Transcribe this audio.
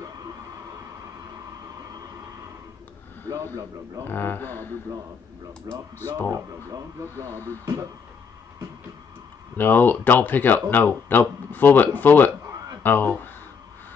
Sport. No, don't pick up. No, no. Forward, forward. Oh.